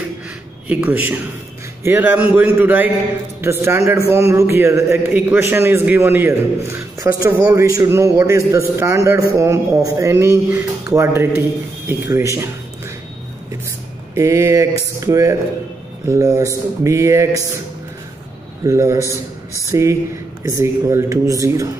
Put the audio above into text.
Equation. Here I am going to write the standard form. Look here, the equation is given here. First of all, we should know what is the standard form of any quadratic equation. It's ax square plus bx plus c is equal to 0.